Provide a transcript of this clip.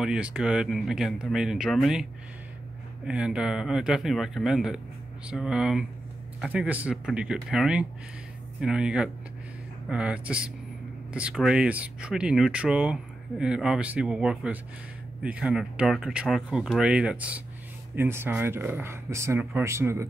Is good, and again, they're made in Germany, and I definitely recommend it. So I think this is a pretty good pairing. You know, you got just this gray is pretty neutral. It obviously will work with the kind of darker charcoal gray that's inside the center portion of the